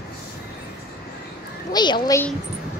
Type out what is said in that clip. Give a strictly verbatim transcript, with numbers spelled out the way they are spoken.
Lily.